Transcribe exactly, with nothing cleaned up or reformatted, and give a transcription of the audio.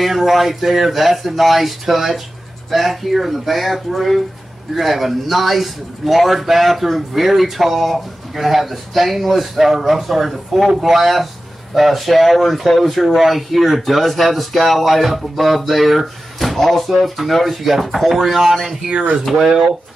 In right there, that's a nice touch. Back here in the bathroom, you're gonna have a nice large bathroom, very tall. You're gonna have the stainless, or I'm sorry, the full glass uh, shower enclosure right here. It does have the skylight up above there. Also, if you notice, you got the Corian in here as well.